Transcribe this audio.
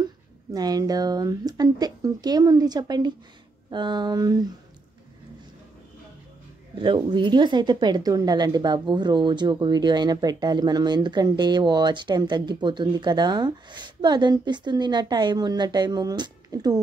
And అంతే, ఇంకేముంది చెప్పండి. వీడియోస్ అయితే పెడుతూ ఉండాలండి బాబు, రోజు ఒక వీడియో అయినా పెట్టాలి మనం, ఎందుకంటే వాచ్ టైం తగ్గిపోతుంది కదా, బాధ అనిపిస్తుంది. నా టైం ఉన్న టైము 2.